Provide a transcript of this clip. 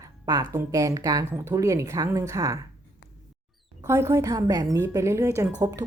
ปาดตรงแกนกลางของทุเรียนอีกครั้งหนึ่งค่ะ ค่อยๆทำแบบนี้ไปเรื่อยๆจนครบทุก